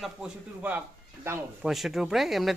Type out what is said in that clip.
না, 65-র উপর দাম হবে। 65-র উপরে এমনি।